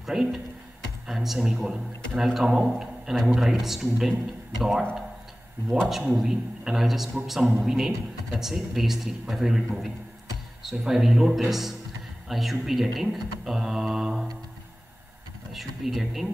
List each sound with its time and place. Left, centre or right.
0.0 s a man's voice: centre
5.9 s a man's voice: centre
15.5 s a man's voice: centre